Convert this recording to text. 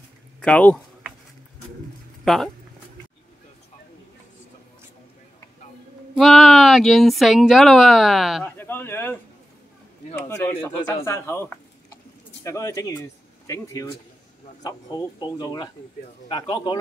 9、8。哇！完成咗啦喎！就咁樣，你好，佢哋10號登山口，就咁樣整完整條10號步道啦。嗱，嗰個。